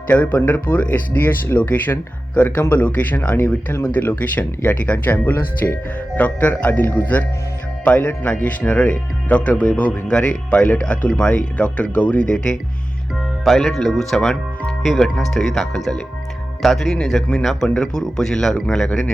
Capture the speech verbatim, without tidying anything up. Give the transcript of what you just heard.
त्यावेळी Pandharpur S D H location, Karkamb location आणि विठ्ठल मंदिर लोकेशन या ठिकाणच्या ॲम्ब्युलन्सचे doctor Adil Gujar, pilot Nagesh Narale, doctor Vaibhav Bhingare, pilot Atul Mali, doctor Gauri Dethe, pilot Laghu Chavan हे घटनास्थळी दाखल झाले. तातडीने जखमींना पंढरपूर उपजिल्हा रुग्णालयाकडे.